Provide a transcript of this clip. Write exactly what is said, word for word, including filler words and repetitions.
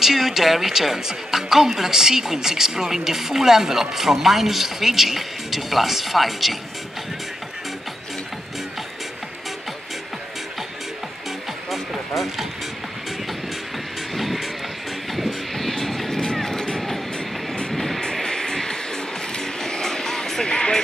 To the returns, a complex sequence exploring the full envelope from minus three G to plus five G.